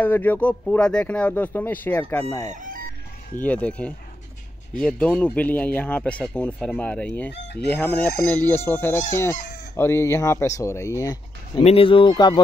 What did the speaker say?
Video को पूरा देखना है और दोस्तों में शेयर करना है। ये देखें, ये दोनों बिल्लियाँ यहाँ पे सुकून फरमा रही हैं। ये हमने अपने लिए सोफे रखे हैं और ये यहाँ पे सो रही हैं। मिनी ज़ू का।